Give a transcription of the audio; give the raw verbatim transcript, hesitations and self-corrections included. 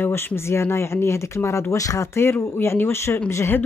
واش مزيانه، يعني هذيك المرض واش خطير ويعني واش مجهد.